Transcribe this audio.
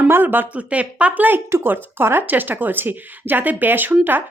normal বলতে পাতলা একটু করার চেষ্টা করেছি, যাতে বেসনটা